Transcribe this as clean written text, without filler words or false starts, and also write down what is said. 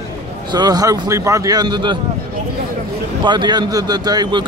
So hopefully by the end of the day we're